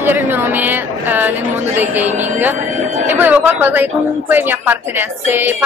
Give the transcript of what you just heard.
Il mio nome nel mondo del gaming e volevo qualcosa che comunque mi appartenesse.